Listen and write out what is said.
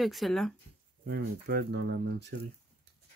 Avec celle-là. Oui, mais pas dans la même série.